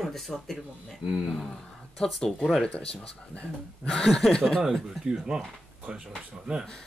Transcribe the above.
まで座ってるもんね。うん。立つと怒られたりしますからね。立たないでくれって言うよな、会社の人はね。